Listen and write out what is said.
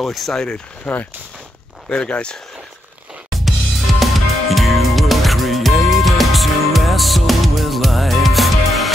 Excited. All right, later, guys. You were created to wrestle with life.